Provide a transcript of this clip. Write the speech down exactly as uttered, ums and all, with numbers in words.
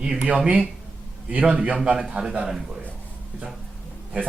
이 위험이 이런 위험과는 다르다라는 거예요. 그죠?